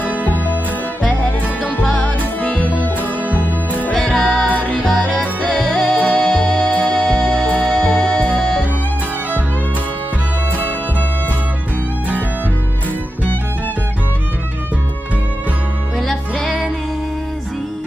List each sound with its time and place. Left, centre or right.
0.0 s music: right
1.9 s music: left
3.0 s music: right
4.0 s music: centre
4.5 s music: left